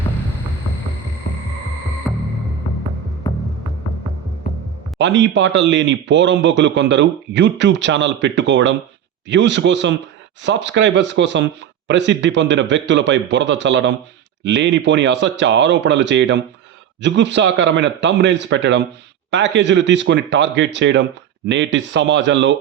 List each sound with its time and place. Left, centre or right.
2.1 s music: centre
4.9 s a man's voice: right